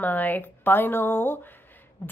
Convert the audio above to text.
My final